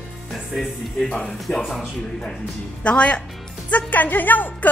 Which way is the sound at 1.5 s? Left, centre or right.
Left.